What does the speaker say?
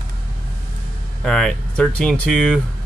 All right, 13.2.